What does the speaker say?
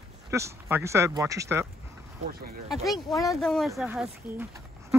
Just like I said, watch your step. I think one of them was a husky.